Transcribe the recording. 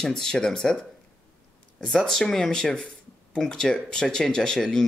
700. Zatrzymujemy się w punkcie przecięcia się linii.